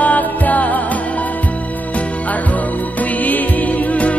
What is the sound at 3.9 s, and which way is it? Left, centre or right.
Music, left.